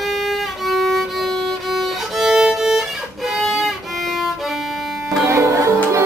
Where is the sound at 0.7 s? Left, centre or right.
Centre.